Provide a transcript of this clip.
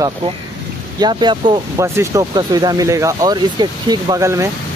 आपको यहाँ पे आपको बस स्टॉप का सुविधा मिलेगा और इसके ठीक बगल में।